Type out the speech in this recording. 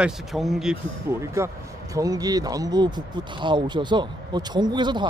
경기 북부, 그러니까 경기 남부, 북부 다 오셔서 뭐 전국에서 다.